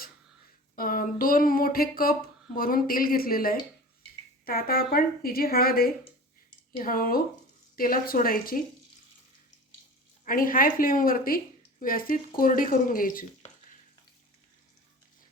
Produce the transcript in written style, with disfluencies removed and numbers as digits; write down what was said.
2 मोठे कप भरून तेल घेतलेलं आहे. तर आता आपण ही जी हळद आहे ही हळूहळू तेलात सोडायची आणि हाय फ्लेमवरती व्यवस्थित कोरडी करून घ्यायची.